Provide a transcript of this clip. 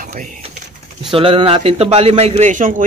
Okay. Isola na natin to. Bali migration, kuya.